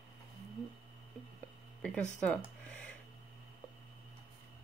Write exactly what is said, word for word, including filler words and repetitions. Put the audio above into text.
Because the.